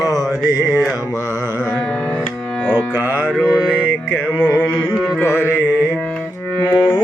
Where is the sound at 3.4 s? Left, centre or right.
Centre.